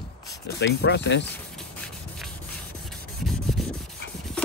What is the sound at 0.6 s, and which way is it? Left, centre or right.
Speech, left.